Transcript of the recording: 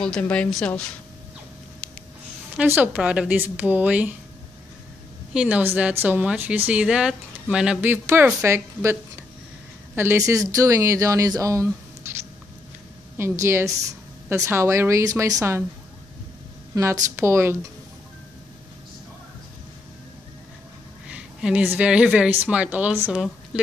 Them by himself. I'm so proud of this boy. He knows that so much. You see that? Might not be perfect, but at least he's doing it on his own. And yes, that's how I raise my son. Not spoiled. And he's very, very smart also.